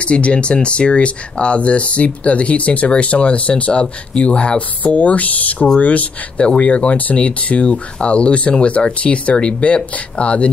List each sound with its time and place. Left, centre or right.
0.0 s speech: left